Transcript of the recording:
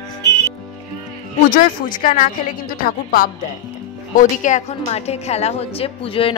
পুজোয় ফুচকা না খেলে কিন্তু ঠাকুর পাপ দেয়। ওদিকে এখন মাঠে খেলা হচ্ছে, পুজোয়।